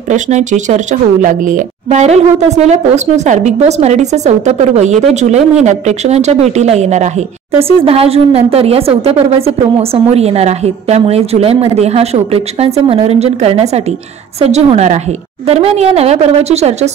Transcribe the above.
प्रश्नांची चर्चा होऊ लागली आहे. व्हायरल होत असलेल्या पोस्टनुसार बिग बॉस मराठीचं चौथं पर्व येत्या जुलै महिन्यात प्रेक्षकांच्या भेटीला येणार आहे. तसेच 10 जून नंतर या चौथ्या पर्वाचे प्रोमो समोर येणार आहेत. त्यामुळे जुलैमध्ये हा शो प्रेक्षकांचे मनोरंजन करण्यासाठी सज्ज होणार आहे. दरम्यान या नव्या पर्वाची चर्चा.